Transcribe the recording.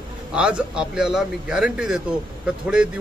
आज आपल्याला मी गॅरंटी देतो का थोडे दिवस.